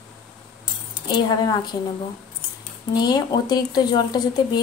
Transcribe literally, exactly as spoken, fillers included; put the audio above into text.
এইভাবে মাখিয়ে নেব। নিয়ে অতিরিক্ত জলটা যাতে বেরিয়ে।